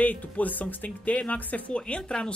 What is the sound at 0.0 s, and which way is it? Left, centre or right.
Speech, left.